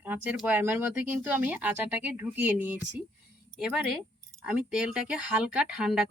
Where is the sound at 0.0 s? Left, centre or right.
Centre.